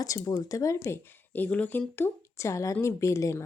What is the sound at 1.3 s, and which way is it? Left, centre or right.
A woman's voice, centre.